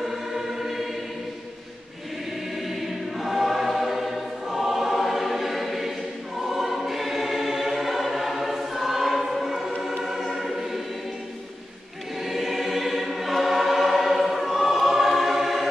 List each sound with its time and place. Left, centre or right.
0.0 s choir: centre
3.2 s choir: centre
12.2 s choir: centre